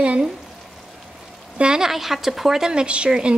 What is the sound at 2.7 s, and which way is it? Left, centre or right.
Speech, right.